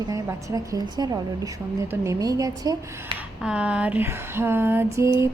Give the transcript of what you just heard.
এখানে বাচ্চারা খেলছে, আর অলরেডি সন্ধে তো নেমেই গেছে। আর যে